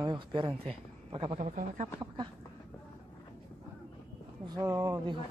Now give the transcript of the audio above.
Amigos, espérense. Para acá, para acá, para acá, para acá, para acá, para acá. Solo dijo.